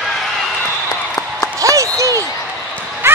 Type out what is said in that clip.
Casey!